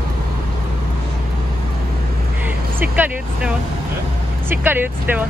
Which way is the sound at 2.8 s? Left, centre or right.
Centre.